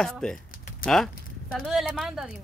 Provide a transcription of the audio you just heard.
¿Ah? Saludos le manda, dijo.